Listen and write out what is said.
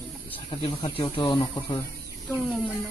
साखाथि फाखाथियावथ' न'खरफोर दङमोन।